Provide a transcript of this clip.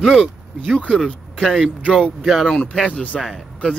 Look, you could have came, drove, got on the passenger side, because